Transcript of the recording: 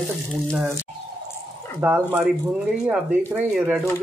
तक भूनना है। दाल हमारी भुन गई है, आप देख रहे हैं ये रेड हो गई।